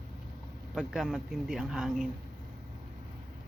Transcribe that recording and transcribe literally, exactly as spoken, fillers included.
Pagka matindi ang hangin.